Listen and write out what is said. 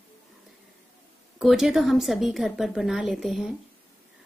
गोजे तो हम सभी घर पर बना लेते हैं।